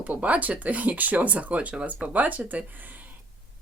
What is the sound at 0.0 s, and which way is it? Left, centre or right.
Speech, right.